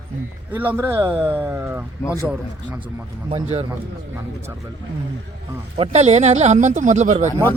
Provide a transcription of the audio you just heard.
ಇಲ್ಲಾಂದ್ರೆ ಮಂಜು ಅವರು, ಮಂಜು ಮಂಜು. ಮಂಜು ಅವರು. ನನ್ನ ವಿಚಾರದಲ್ಲಿ. ಒಟ್ಟಿನಲ್ಲಿ ಏನೇ ಆಗಲಿ ಹನುಮಂತು ಮೊದಲು ಬರ್ಬೇಕು.